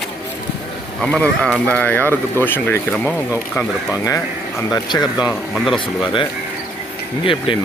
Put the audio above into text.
அந்த யாருக்கு தோஷம் கழிக்கிறோமோ அவங்க உட்காந்துருப்பாங்க. அந்த அர்ச்சகர் தான் மந்திரம் சொல்லுவார். இங்கே எப்படின்னா